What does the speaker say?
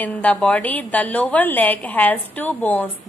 In the body, the lower leg has two bones.